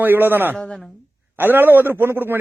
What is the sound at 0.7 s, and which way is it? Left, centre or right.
Speech, centre.